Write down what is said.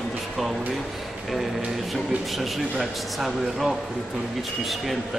Do szkoły, żeby przeżywać cały rok liturgiczny święta.